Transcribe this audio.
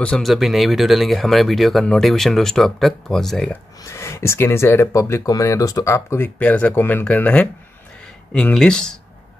दोस्तों हम जब भी नई वीडियो डालेंगे हमारे वीडियो का नोटिफिकेशन दोस्तों आप तक पहुंच जाएगा। इसके नीचे add public comment है दोस्तों, आपको भी एक प्यारा सा कमेंट करना है, इंग्लिश।